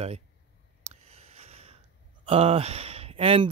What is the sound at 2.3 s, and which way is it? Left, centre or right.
Speech, right.